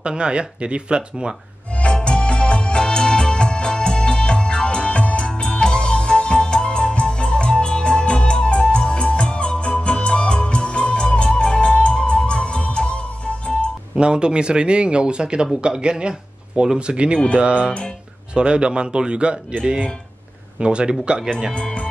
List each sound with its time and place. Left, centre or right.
0.0 s speech: right
1.8 s music: left
13.9 s speech: right
21.5 s speech: left